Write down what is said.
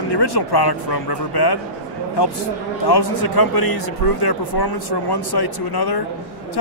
The original product from Riverbed helps thousands of companies improve their performance from one site to another.